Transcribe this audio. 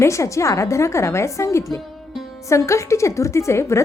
गणेशाची आराधना करावयास सांगितले. संकष्टी चतुर्थीचे व्रत.